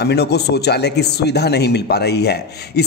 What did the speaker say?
ग्रामीणों को शौचालय की सुविधा नहीं मिल पा रही है।